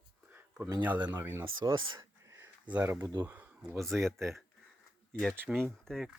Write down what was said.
Поміняли новий насос. Зараз буду возити ячмінь, так як.